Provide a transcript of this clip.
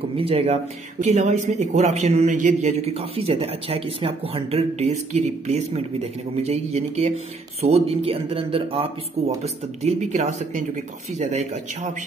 को मिल जाएगा। उसके अलावा इसमें एक और ऑप्शन उन्होंने ये दिया जो कि काफ़ी ज़्यादा अच्छा है कि इसमें आपको 100 डेज़ की रिप्लेसमेंट भी देखने को मिल जाएगी, यानी कि 100 दिन के अंदर अंदर आप इसको वापस तब्दील भी करा सकते हैं, जो कि काफ़ी ज़्यादा एक अच्छा ऑप्शन।